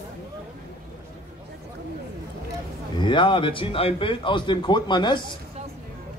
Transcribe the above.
Ja, wir ziehen ein Bild aus dem Code Maness.